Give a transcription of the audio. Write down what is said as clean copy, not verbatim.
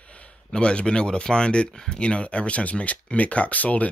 Nobody's been able to find it, you know, ever since Mick Cox sold it.